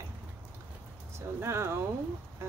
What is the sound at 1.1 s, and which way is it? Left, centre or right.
Speech, right.